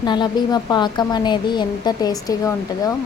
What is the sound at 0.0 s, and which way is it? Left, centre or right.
A woman's voice, centre.